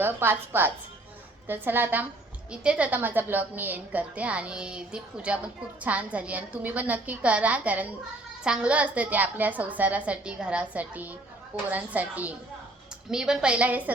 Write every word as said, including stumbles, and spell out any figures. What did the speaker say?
पाच पाच. तर चला, आता इथेच आता माझा blog me and करते आणि दीपपूजा पण खूप छान झाली आणि तुम्ही पण नक्की करा, कारण चांगलं असतं ते आपल्या संसारासाठी, घरासाठी, पोरांसाठी. मी पण पहिला हे.